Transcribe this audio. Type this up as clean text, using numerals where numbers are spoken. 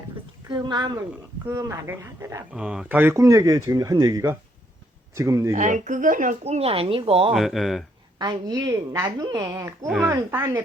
그 마음을 그 말을 하더라고. 아, 닭의 꿈 얘기에 지금 한 얘기가? 지금 얘기가. 아니 그거는 꿈이 아니고 예, 예. 아니 일 나중에 꿈은 밤에.